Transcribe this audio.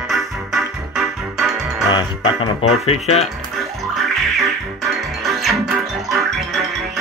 It's back on the board feature.